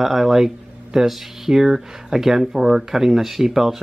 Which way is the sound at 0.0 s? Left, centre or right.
Centre.